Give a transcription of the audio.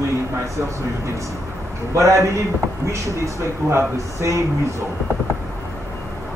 Doing it myself so you can see. But I believe we should expect to have the same result.